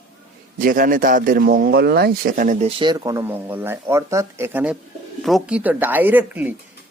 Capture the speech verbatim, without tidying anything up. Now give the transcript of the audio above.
যেখানে তাদের মঙ্গল নাই, সেখানে দেশের কোনো মঙ্গল নাই। অর্থাৎ এখানে প্রকৃত ডাইরেক্টলি।